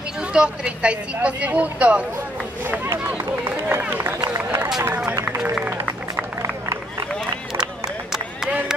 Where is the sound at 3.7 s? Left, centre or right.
Right.